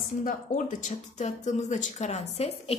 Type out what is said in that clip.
Aslında orada çatlattığımızda çıkaran ses.